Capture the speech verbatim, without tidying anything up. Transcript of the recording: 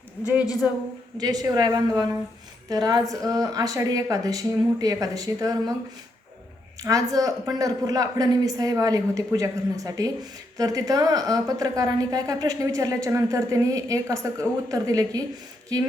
जय जिजाऊ, जय शिवराय बांधवानो. तर आज अ, आषाढी एकादशी, मोठी एकादशी. तर मग आज अ, पंढरपूरला फडणवीस साहेब आले होते पूजा करण्यासाठी. तर तिथं अ, पत्रकारांनी काय काय प्रश्न विचारल्याच्या नंतर त्यांनी एक असं क- उत्तर दिले की की.